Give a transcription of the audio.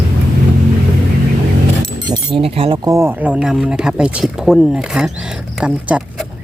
แบบนี้นะคะแล้วก็เรานำนะคะไปฉีดพ่นนะคะกำจัด